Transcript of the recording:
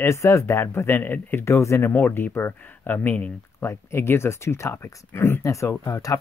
It says that, but then it goes into more deeper meaning. Like, it gives us two topics. And so topic